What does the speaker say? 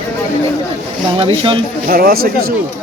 Bangla vision. ভালো আছে কিছু?